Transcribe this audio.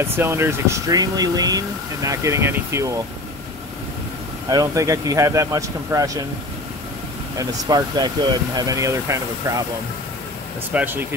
That cylinder is extremely lean and not getting any fuel. I don't think I could have that much compression and the spark that good and have any other kind of a problem, especially because